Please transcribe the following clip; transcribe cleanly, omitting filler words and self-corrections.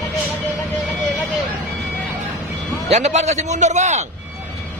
Yang depan kasih mundur, Bang.